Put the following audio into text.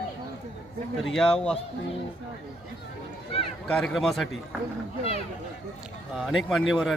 तर या वास्तू कार्यक्रमासाठी अनेक मान्यवरांनी.